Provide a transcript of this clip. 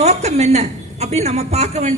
நோக்கம் என்ன அப்படின்னு நம்ம பார்க்க வேண்டிய.